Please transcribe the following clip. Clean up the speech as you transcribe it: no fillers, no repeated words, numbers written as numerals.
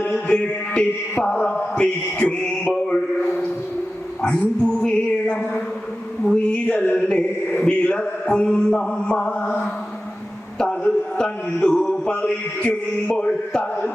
കെട്ടിപ്പറപ്പിക്കുമ്പോൾ അൻപു വേണം ഉയരല്ലേ വിളക്കുന്നമ്മ. തളുത്തണ്ടു പറിക്കുമ്പോൾ.